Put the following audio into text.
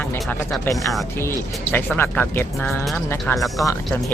นะคะก็จะเป็นอ่าวที่ใช้สำหรับกักเก็บน้ำนะคะ แล้วก็จะเห็น